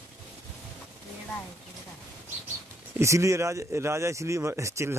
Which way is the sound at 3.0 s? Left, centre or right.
Right.